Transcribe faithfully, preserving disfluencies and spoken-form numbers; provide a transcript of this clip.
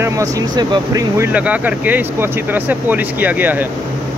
Machine से buffering wheel लगा करके इसको अच्छी तरह से पॉलिश किया गया है।